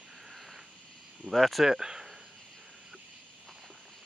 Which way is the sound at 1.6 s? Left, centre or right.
Centre.